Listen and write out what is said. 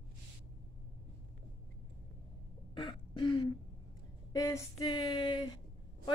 Este.